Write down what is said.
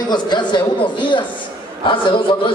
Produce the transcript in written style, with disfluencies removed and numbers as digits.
Amigos, que hace unos días, hace 2 o 3